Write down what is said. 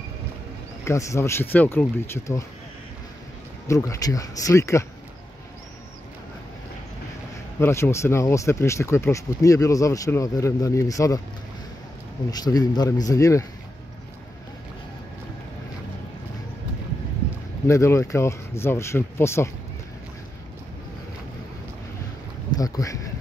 Kad se završi ceo krug, bit će to drugačija slika. Vraćamo se na ovo stepenište koje prošli put nije bilo završeno, a verujem da nije ni sada. Ono što vidim, barem iz daljine, ne deluje kao završen posao. Tako je.